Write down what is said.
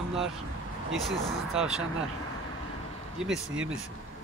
Yesin sizi tavşanlar. Yemesin yemesin.